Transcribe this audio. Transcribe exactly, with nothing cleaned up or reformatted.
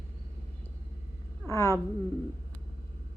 ఆ.